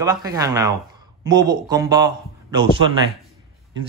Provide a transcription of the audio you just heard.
Các bác khách hàng nào mua bộ combo đầu xuân này.